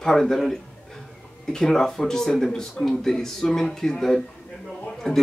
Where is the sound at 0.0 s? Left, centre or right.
Centre.